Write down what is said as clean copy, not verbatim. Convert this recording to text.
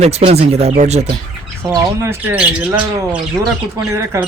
Experience ಹೆಂಗಿದೆ ಆ bird ಜೊತೆ? ಸೊ ಅವನು ಅಷ್ಟೇ, ಎಲ್ಲರೂ ದೂರ ಕೂತ್ಕೊಂಡಿದ್ರೆ.